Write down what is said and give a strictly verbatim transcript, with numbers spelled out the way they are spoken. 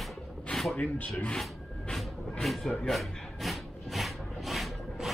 Put into the P thirty-eight.